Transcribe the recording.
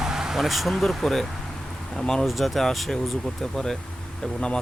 অনেক সুন্দর করে মানুষ যাতে আসে উজু করতে পারে এবং নামাজ।